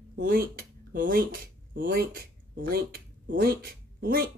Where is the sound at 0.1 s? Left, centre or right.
Right.